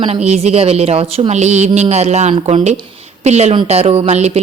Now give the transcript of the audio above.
మనం ఈజీగా వెళ్ళి రావచ్చు. మళ్ళీ ఈవినింగ్ అలా అనుకోండి పిల్లలు ఉంటారు, మళ్ళీ.